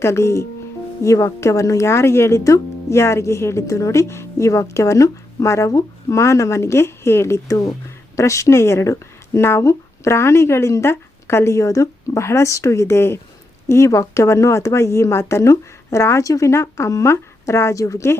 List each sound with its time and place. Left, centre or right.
0.0 s speech: left